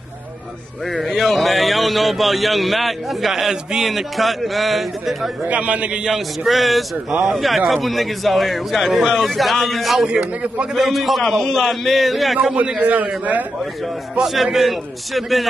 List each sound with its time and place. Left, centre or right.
0.9 s speech: centre
5.4 s a man's voice: right
6.0 s speech: centre
12.5 s a man's voice: right
12.9 s a man's voice: right
14.2 s speech: centre